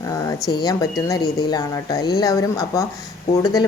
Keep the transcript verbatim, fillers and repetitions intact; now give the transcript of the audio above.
ചെയ്യാൻ പറ്റുന്ന രീതിയിലാണ് കേട്ടോ എല്ലാവരും. അപ്പോൾ കൂടുതൽ.